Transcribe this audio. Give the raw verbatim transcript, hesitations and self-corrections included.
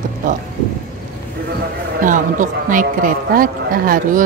Nah, untuk naik kereta kita harus